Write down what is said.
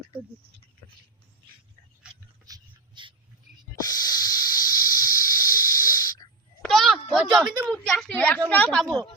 তো ওই জমিতে মুতি আসছে, 100 টাকা পাবো।